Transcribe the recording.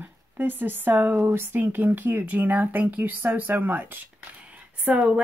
This is so stinking cute, Gina. Thank you so, so much. So